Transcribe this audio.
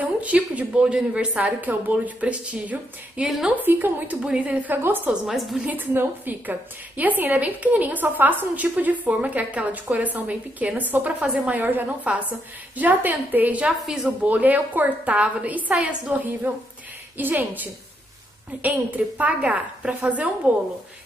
Um tipo de bolo de aniversário, que é o bolo de prestígio, e ele não fica muito bonito, ele fica gostoso, mas bonito não fica. E assim, ele é bem pequenininho, só faço um tipo de forma, que é aquela de coração bem pequena, se for pra fazer maior já não faço. Já tentei, já fiz o bolo, e aí eu cortava e saía tudo horrível. E, gente, entre pagar pra fazer um bolo